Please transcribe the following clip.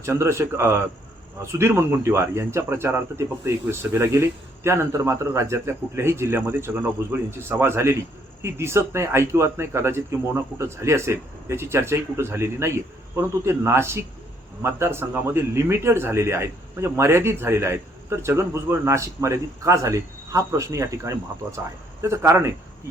सुधीर मुनगंटीवार यांच्या प्रचारार्थ ते फक्त एक वेळेस सभेला गेले. त्यानंतर मात्र राज्यातल्या कुठल्याही जिल्ह्यामध्ये छगनराव भुजबळ यांची सभा झालेली ही दिसत नाही, ऐकिवात नाही, कदाचित किंबहुना कुठं झाली असेल याची चर्चाही कुठं झालेली नाहीये. परंतु ते नाशिक मतदारसंघामध्ये लिमिटेड झालेले आहेत, म्हणजे मर्यादित झालेले आहेत. तर छगन भुजबळ नाशिक मर्यादित का झाले हा प्रश्न या ठिकाणी महत्त्वाचा आहे. त्याचं कारण आहे की